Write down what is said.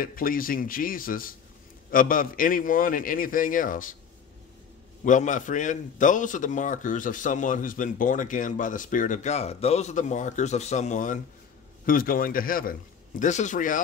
Pleasing Jesus above anyone and anything else. Well, my friend, those are the markers of someone who's been born again by the Spirit of God. Those are the markers of someone who's going to heaven. This is reality.